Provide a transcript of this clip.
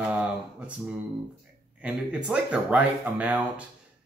Let's move. And it's like the right amount.